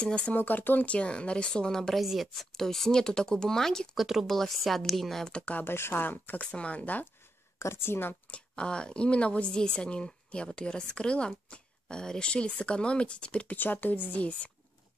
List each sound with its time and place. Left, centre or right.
0.0 s speech: centre
0.4 s speech: left; by 2.0 s centre
2.0 s speech: centre
3.9 s a woman's voice: centre
5.2 s speech: centre
5.6 s speech: left
6.4 s speech: centre
7.5 s speech: left
8.3 s speech: centre
13.6 s speech: left